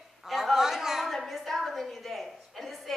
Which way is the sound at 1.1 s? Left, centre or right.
Centre.